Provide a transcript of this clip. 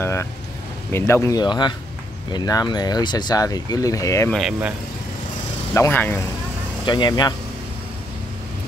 Miền Đông gì đó ha, miền Nam này hơi xa xa thì cứ liên hệ em mà em đóng hàng cho anh em nhá.